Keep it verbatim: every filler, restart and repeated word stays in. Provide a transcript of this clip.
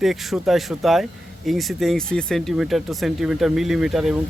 প্রত্যেক সুতায় সুতায়, ইঞ্চিতে ইঞ্চি, centimetre two centimetre, millimetre এবং।